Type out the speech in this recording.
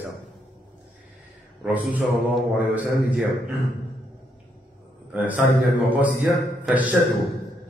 Rasoul sallallahu alayhi wa sallam, li dir, Sa'd ibn Abi Waqqas, li dir, "Fashatru."